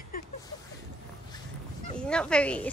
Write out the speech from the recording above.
He's not very.